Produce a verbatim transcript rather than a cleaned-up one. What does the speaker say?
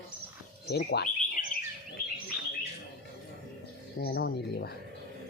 เสียงกวาด แน่นอนนี่ดีว่ะ